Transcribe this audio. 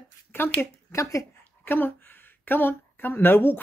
Come here, come here, come on, come on, come. No, walk.